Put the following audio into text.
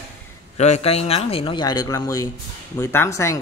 Rồi cây ngắn thì nó dài được là 18 cm.